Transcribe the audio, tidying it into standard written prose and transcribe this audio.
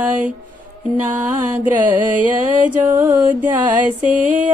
नागर अयोध्या से।